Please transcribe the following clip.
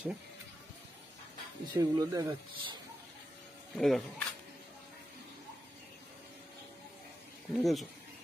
সেগুলো দেখাচ্ছি। এই দেখো, দেখেছো?